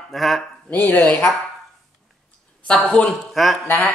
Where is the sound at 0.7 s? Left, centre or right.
Left.